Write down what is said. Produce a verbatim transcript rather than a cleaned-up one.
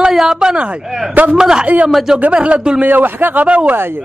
La yaabanahay dad madax iyo majo gabar la dulmiya wax ka qaban waaye.